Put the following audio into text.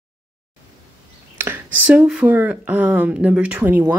So for number 21,